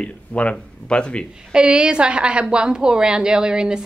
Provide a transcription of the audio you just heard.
One of both of you. It is. I had one pour round earlier in the